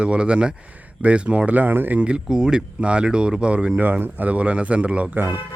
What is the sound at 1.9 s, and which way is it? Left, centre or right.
Speech, right.